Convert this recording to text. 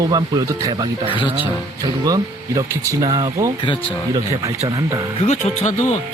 보여도 대박이다. 그렇죠. 결국은 이렇게 진화하고 그렇죠. 이렇게 예. 발전한다. 그것조차도.